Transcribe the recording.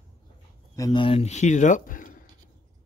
And then heat it up.